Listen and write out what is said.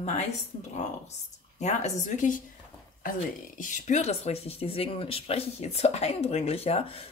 Meisten brauchst. Ja, also es ist wirklich, also ich spüre das richtig, deswegen spreche ich jetzt so eindringlich, ja.